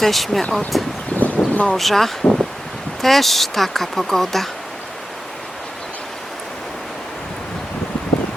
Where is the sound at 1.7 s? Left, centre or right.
Centre.